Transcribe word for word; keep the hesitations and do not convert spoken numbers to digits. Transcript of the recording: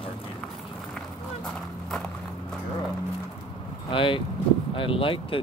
Hard me to reach. Girl. I I like to.